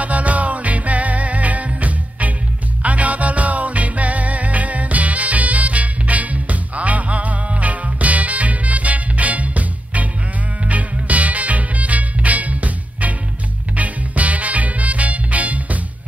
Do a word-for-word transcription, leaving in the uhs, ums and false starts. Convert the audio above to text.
Another lonely man, another lonely man. Uh-huh. Mm.